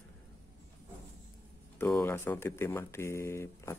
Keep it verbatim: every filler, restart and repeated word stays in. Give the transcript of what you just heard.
Tuh langsung ditimah di plat.